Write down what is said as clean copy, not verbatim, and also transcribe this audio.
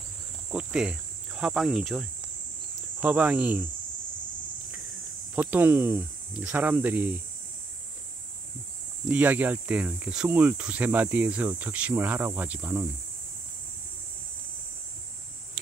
꽃대 화방이죠. 화방이 보통 사람들이 이야기할 때는 22, 3마디에서 적심을 하라고 하지만은.